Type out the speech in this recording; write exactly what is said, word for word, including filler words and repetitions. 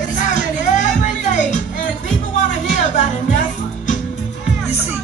It's happening every day, and people want to hear about it, Nessa. You see.